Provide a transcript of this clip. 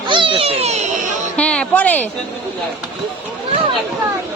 হ্যাঁ, পরে।